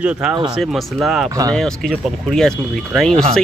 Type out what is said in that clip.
जो था उसे मसला आपने उसकी जो पंखुड़ियाँ इसमें बिखराई उससे।